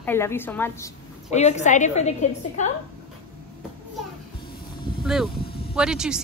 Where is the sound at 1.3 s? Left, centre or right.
Left.